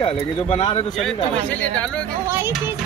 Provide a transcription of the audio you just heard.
डालेंगे, जो बना रहे तो सभी डालेंगे। वही चीज।